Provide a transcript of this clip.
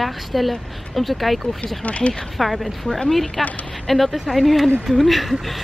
Stellen om te kijken of je zeg maar geen gevaar bent voor Amerika. En dat is hij nu aan het doen.